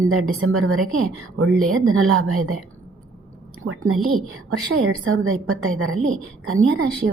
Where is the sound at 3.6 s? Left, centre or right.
Right.